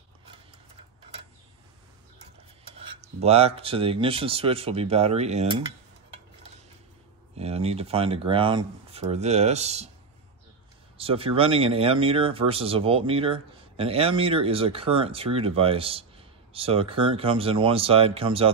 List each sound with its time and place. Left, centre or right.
2.6 s speech: centre
7.3 s speech: centre
11.0 s speech: centre